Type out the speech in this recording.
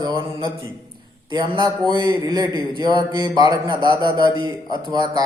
જવાનું નથી. તેમના કોઈ રિલેટિવ, જેવા કે બાળકના દાદા દાદી અથવા